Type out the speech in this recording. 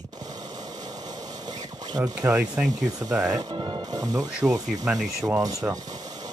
Okay, thank you for that. I'm not sure if you've managed to answer.